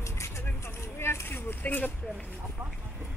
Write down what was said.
왜 이렇게 못생겼나 봐?